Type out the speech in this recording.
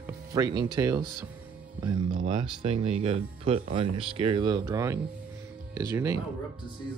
Frightening Tales. And the last thing that you got to put on your scary little drawing is your name. Wow, we're up to season.